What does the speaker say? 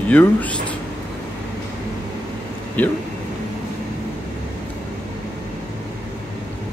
Used here.